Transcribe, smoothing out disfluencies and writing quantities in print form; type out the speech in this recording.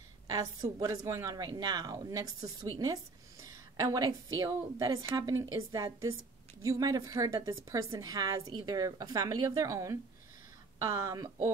As to what is going on right now next to sweetness. And what I feel that is happening is that this, you might have heard that this person has either a family of their own, or